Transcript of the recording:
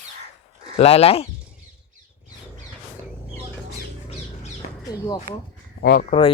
લાય લાય. ઓકરો.